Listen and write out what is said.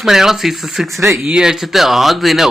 Malayalam season 6-ലെ ഈ ആഴ്ചത്തെ ആദ്യ ദിന.